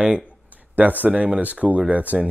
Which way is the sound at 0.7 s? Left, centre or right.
Right.